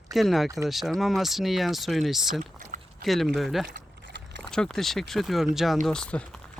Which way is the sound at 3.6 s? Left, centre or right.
Right.